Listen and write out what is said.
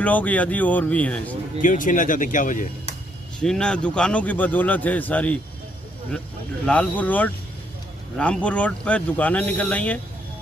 लोग यदि और भी हैं। क्यों छीनना चाहते, क्या वजह? छीनना दुकानों की बदौलत है सारी। लालपुर रोड, रामपुर रोड पर दुकानें निकल रही हैं।